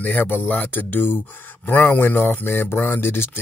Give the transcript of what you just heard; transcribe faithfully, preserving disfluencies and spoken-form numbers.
They have a lot to do. Bron went off, man. Bron did his thing.